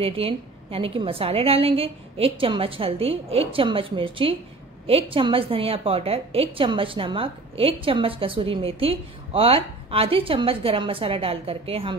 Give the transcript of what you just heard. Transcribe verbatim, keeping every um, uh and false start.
Ingredient यानी कि मसाले डालेंगे। एक चम्मच हल्दी, एक चम्मच मिर्ची, एक चम्मच धनिया पाउडर, एक चम्मच नमक, एक चम्मच कसूरी मेथी और आधी चम्मच गरम मसाला डाल करके हम।